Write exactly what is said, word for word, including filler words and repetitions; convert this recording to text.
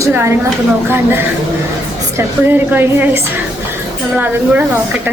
കുറച്ച് കാര്യങ്ങളൊക്കെ നോക്കാണ്ട്. സ്റ്റെപ്പ് കയറി കഴിഞ്ഞ ഗൈസ്, നമ്മൾ അതും കൂടെ നോക്കട്ടെ.